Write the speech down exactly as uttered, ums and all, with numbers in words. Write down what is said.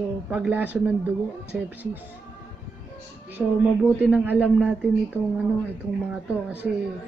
Paglason ng dugo, sepsis. So mabuti nang alam natin itong ano, itong mga to kasi.